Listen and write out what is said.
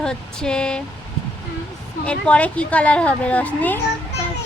হচ্ছে। এরপরে কি কালার হবে রশনি?